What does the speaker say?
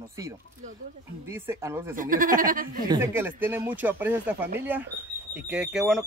Conocido. Los dulces. Dice, ah, no, son míos. Dice que les tiene mucho aprecio a esta familia y que qué bueno.